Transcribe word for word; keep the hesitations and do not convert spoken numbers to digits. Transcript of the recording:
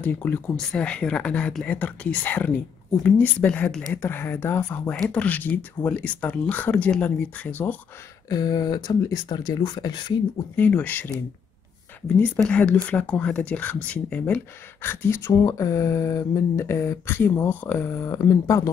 غادي نقول لكم ساحرة، أنا هذا العطر كيسحرني. وبالنسبة لهذا العطر هذا فهو عطر جديد، هو الإصدار الآخر ديال La Nuit Trésor، آه، تم الإصدار ديالو في ألفين واثنين وعشرين. بالنسبة لهذا le flacon هذا ديال خمسين ملل خديته آه، من آه، Primor، آه، من pardon.